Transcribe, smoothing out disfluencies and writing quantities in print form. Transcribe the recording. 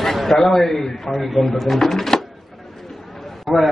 தலைமை தாங்கிக் கொண்டிருக்கின்ற.